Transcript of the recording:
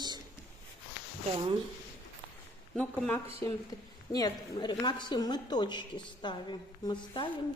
Да. Ну-ка, Максим, ты... Нет, Максим, мы точки ставим. Мы ставим.